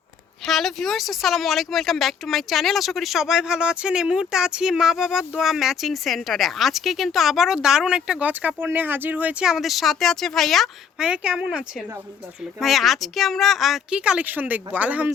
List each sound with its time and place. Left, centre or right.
0.4 s speech: centre
3.2 s speech: centre
8.2 s speech: right
8.5 s speech: right
9.6 s speech: centre
10.9 s speech: centre
12.5 s speech: centre
13.9 s speech: right
14.3 s speech: right